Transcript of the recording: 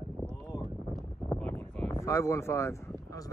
Lord. 515. 515.